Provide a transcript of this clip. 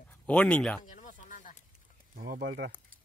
ஓடுனீங்களா? No பால்ரா.